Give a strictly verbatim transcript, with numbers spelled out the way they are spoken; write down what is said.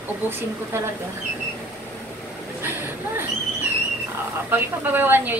Ubusin ko talaga. Uh, pag ipapagawa nyo,